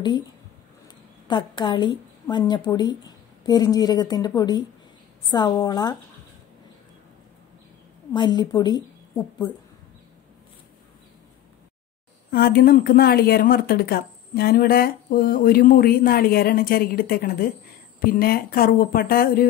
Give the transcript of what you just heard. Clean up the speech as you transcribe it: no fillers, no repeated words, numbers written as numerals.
തക്കാളി, മഞ്ഞപ്പൊടി, പെരുംജീരകത്തിന്റെ പൊടി, സവോള, മല്ലിപ്പൊടി, ഉപ്പ്. ആദ്യം നമുക്ക് നാളികേരം വറുത്തെടുക്കാം. ഞാനിവിടെ ഒരു മുറി നാളികേരമാണ് ചിരകിയെടുത്തേക്കണത്. പിന്നെ കറുവപ്പട്ട ഒരു